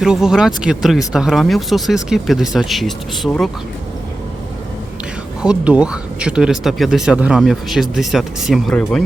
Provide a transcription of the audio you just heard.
Кіровоградські 300 грамів сосиски 56,40. Хот-дог 450 грамів 67 гривень.